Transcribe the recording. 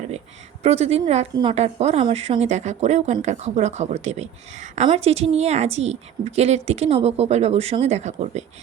প্রতিদিন রাত 9টার পর আমার সঙ্গে দেখা করে ওখানকার খবরাখবর দেবে। আমার চিঠি নিয়ে আজই বিকেলের দিকে নবগোপালবাবুর সঙ্গে দেখা করবে।